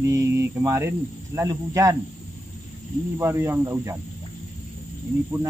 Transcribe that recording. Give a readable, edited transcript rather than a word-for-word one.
Ini kemarin selalu hujan. Ini baru yang nggak hujan. Ini pun.